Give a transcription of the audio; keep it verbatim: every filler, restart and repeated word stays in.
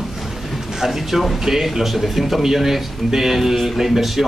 Has dicho que los setecientos millones de la inversión.